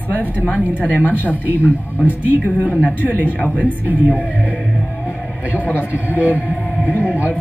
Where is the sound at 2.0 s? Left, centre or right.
Right.